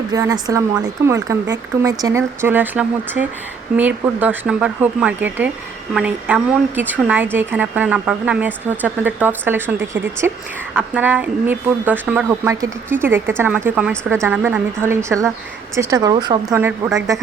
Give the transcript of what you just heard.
Everyone, আসসালামু আলাইকুম, welcome back to my channel. চলে আসলাম হচ্ছে মিরপুর 10 নম্বর হোপ মার্কেটে। মানে এমন কিছু নাই যে এখানে আপনারা না পাবেন। আমি আজকে হচ্ছে আপনাদের টপস কালেকশন দেখিয়ে দিচ্ছি। আপনারা মিরপুর 10 নম্বর হোপ মার্কেটে কী কী দেখতে চান আমাকে কমেন্টস করে জানাবেন। আমি তাহলে ইনশাল্লাহ চেষ্টা করবো সব ধরনের প্রোডাক্ট দেখা।